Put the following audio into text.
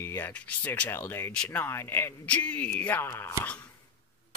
X6LH9NG.